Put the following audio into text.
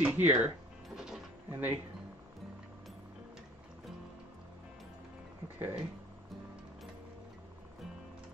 Here, and they, okay.